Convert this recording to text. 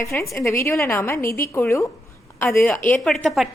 friends, இந்த வீடியோவில் நாம் நிதிக்குழு அது ஏற்படுத்தப்பட்ட